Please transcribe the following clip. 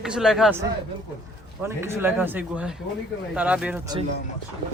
কিছু লেখা আছে, অনেক কিছু লেখা আছে এই গুহায়। তারা বের হচ্ছে।